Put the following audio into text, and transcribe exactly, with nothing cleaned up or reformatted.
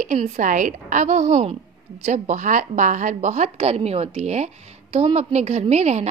Inside our home. जब बाहर बाहर बहुत गर्मी होती है तो हम अपने घर में रहना।